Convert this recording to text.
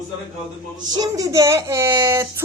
Şimdi de.